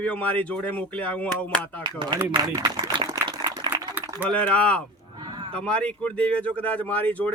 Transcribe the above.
મારી જોડે મોકલ્યા, હું આવું માતા કહું. માળી માળી. ભલે રામ, તમારી કુળદેવીઓ જો કદાચ મારી જોડે.